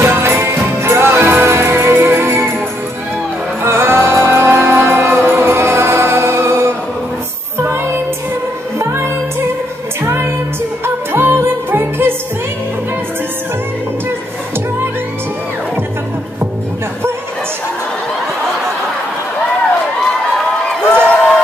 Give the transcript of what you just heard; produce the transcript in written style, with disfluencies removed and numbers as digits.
Dying dry. Oh. Find him, bind him, tie him to a pole and break his fingers to splinters, drag him to... No. What?